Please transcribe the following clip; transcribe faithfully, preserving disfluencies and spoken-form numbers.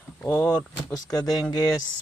और उसका देंगे।